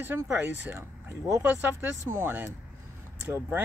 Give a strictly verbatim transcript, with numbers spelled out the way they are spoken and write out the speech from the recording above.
And praise him. He woke us up this morning to a brand